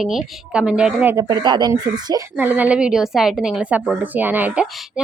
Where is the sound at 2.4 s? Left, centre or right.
Right.